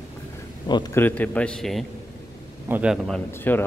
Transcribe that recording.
Открытый бассейн. На данный момент все.